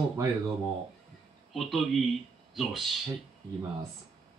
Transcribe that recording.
前でどうも。おとぎ草子。はい、いきます。